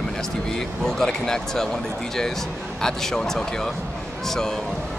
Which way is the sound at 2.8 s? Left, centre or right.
Centre.